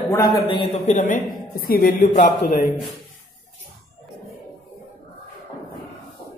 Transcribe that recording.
गुणा कर देंगे तो फिर हमें इसकी वैल्यू प्राप्त हो जाएगी।